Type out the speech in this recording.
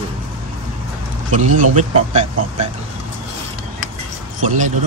ฝนลงเม็ดเปาะแปะเปาะแปะ ฝนอะไรโด